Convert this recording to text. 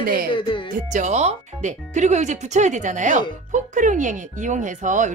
네, 됐죠? 네, 그리고 이제 붙여야 되잖아요. 네. 포크를 이용해서.